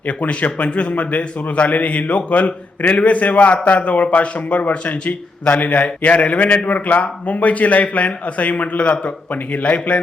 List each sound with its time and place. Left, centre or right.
0.0 s a man's voice: left